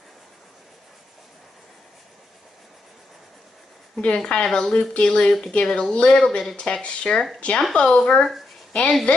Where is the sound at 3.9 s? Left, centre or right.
Centre.